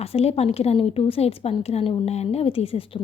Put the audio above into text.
అసలే పనికిరానివి 2 సైడ్స్ పనికిరానివి ఉన్నాయండి, అవి తీసేస్తున్నాను.